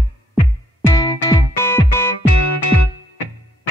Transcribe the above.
(no speech)